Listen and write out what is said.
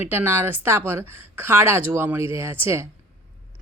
મીટરના રસ્તા પર ખાડા જોવા મળી રહ્યા છે.